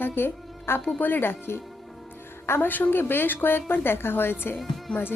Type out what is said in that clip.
তাকে আপু বলে ডাকি। আমার সঙ্গে বেশ কয়েকবার দেখা হয়েছে। মাঝে।